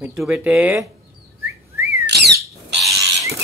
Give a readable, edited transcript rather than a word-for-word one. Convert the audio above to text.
मिट्टू बेटे।